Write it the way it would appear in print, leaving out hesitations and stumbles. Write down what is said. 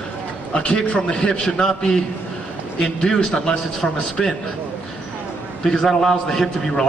A kick from the hip should not be induced unless it's from a spin, because that allows the hip to be relaxed.